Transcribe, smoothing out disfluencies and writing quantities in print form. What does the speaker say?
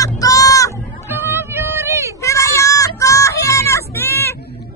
Jaakko! Hyvä Jaakko, hienosti!